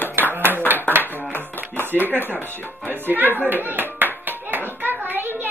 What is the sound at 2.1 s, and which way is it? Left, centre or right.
Child singing, left.